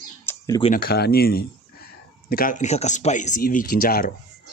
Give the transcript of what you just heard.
Ilikuwa inakaa nini? Nikaka spice hivi kinjaro.